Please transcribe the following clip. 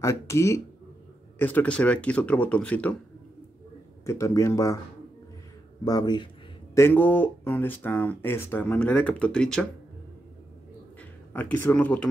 Aquí, esto que se ve aquí es otro botoncito que también va a abrir. Tengo, ¿dónde está? Esta, Mammillaria Camptotricha. Aquí se ven los botones.